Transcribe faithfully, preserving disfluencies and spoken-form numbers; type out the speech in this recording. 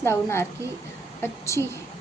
लावणार की अच्छी.